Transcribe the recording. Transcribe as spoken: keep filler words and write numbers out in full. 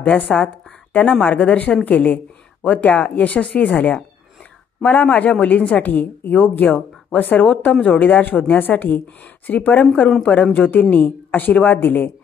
अभ्यासात त्यांना मार्गदर्शन केले व त्या यशस्वी झाल्या. मला माझ्या मुलींसाठी योग्य व सर्वोत्तम जोडीदार शोधण्यासाठी श्री परमकरुण परमज्योतींनी आशीर्वाद दिले.